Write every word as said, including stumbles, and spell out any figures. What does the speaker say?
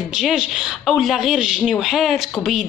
الدجاج أو لا غير جنيوحات كبيد.